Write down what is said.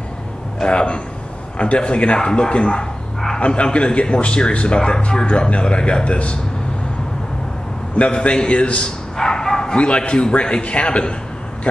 I'm definitely gonna have to look in. I'm gonna get more serious about that teardrop now that I got this. Another thing is, we like to rent a cabin.